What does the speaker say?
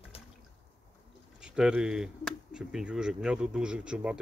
4 czy 5 łyżek miodu dużych, czubatych.